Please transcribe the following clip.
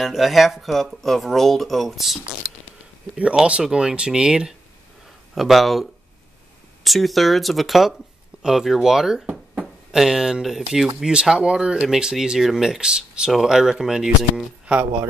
And a half a cup of rolled oats. You're also going to need about 2/3 of a cup of your water, and if you use hot water, it makes it easier to mix, so I recommend using hot water.